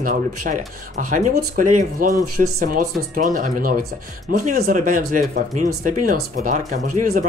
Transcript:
Na ulepszenia. A Honeywood z kolei wglądał wszyscy mocne strony, a mianowicie możliwość zarabiania względów minimum, stabilna gospodarka, możliwość zabrania.